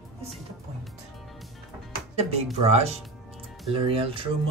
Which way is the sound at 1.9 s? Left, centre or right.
Right.